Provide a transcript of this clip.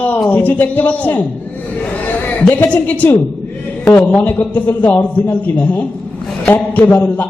কিছু দেখতে পাচ্ছেন? দেখেছেন কিছু? ও মনে করতেছেন যে অরিজিনাল কিনা? হ্যাঁ, একেবারে।